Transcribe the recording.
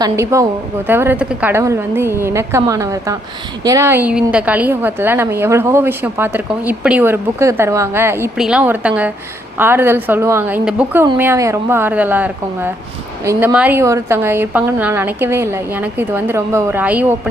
கண்டிப்பாக உதவுறதுக்கு கடவுள் வந்து இணக்கமானவர் தான். ஏன்னா இந்த கலியுகத்தில் நம்ம எவ்வளவோ விஷயம் பார்த்துருக்கோம். இப்படி ஒரு புக்கு தருவாங்க, இப்படிலாம் ஒருத்தங்க ஆறுதல் சொல்லுவாங்க. இந்த புக்கு உண்மையாகவே ரொம்ப ஆறுதலாக இருக்குங்க. இந்த மாதிரி ஒருத்தங்க இருப்பாங்கன்னு நான் நினைக்கவே இல்லை. எனக்கு இது வந்து ரொம்ப ஒரு ஐ ஓப்பனிங்.